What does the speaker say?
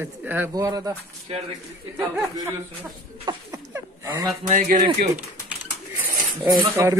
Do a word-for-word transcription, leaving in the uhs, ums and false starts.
Evet, e, bu arada İçeride kilitli kaldım, görüyorsunuz. Anlatmaya gerek yok. Evet, kardeşim.